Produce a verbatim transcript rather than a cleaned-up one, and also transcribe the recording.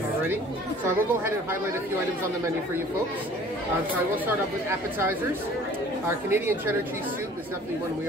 Alrighty, so I will go ahead and highlight a few items on the menu for you folks. Um, so I will start off with appetizers. Our Canadian cheddar cheese soup is definitely one we